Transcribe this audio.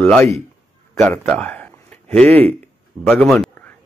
लाई करता है। हे भगवान।